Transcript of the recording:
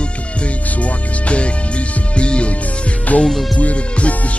And think so I can stack me some billions. Rolling with a click that's